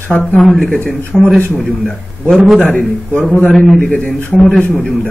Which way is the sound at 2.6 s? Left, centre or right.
Left.